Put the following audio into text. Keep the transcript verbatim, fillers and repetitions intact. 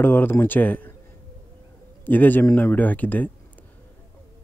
ಎರಡು ವಾರದ ಮುಂಚೆ ಇದೇ ಜಮೀನಿನ ವಿಡಿಯೋ ಹಾಕಿದ್ದೆ.